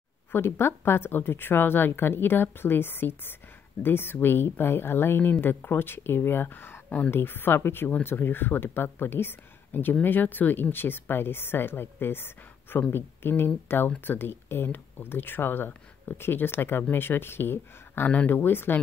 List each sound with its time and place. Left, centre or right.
0.3 s speech: left